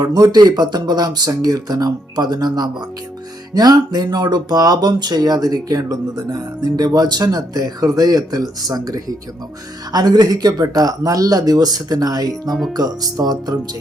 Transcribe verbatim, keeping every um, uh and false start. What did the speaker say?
നൂറ്റി പത്തൊൻപതാം സങ്കീർത്തനം പതിനൊന്നാം വാക്യം: ഞാൻ നിന്നോട് പാപം ചെയ്യാതിരിക്കേണ്ടുന്നതിന് നിന്റെ വചനത്തെ ഹൃദയത്തിൽ സംഗ്രഹിക്കുന്നു. അനുഗ്രഹിക്കപ്പെട്ട നല്ല ദിവസത്തിനായി നമുക്ക് സ്തോത്രം ചെയ്യാം.